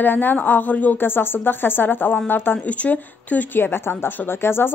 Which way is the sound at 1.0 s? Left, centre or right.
Left.